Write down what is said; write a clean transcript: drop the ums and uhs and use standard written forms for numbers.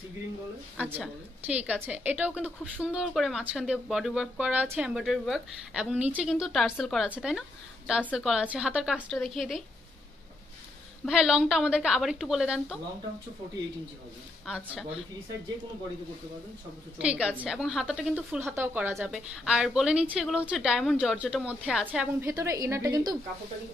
Green বলে। আচ্ছা ঠিক আছে, এটাও কিন্তু খুব সুন্দর করে মাঝখান দিয়ে বডি ওয়ার্ক করা আছে, এমব্রয়ডারি ওয়ার্ক, এবং নিচে কিন্তু টার্সেল করা আছে, তাই না? টার্সেল করা আছে। হাতার কাজটা দেখিয়ে দিই ভাই, লংটা আমাদেরকে আবার একটু বলে দেন তো। লংটা হচ্ছে 48 ইঞ্চি হবে। আচ্ছা, body free size, যে কোনো বডিতে করতে পারবেন, সর্বোচ্চ। ঠিক আছে, এবং হাতাটা কিন্তু ফুল হাতাও করা যাবে। আর বলে নিচ্ছি এগুলো হচ্ছে ডায়মন্ড জর্জেটের মধ্যে আছে, এবং ভেতরে ইনারটা কিন্তু কাপড়টা কিন্তু।